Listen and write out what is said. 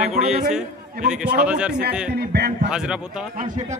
গড়িয়েছে, এদিকে সাদা জার্সিতে হাজরাপোতা।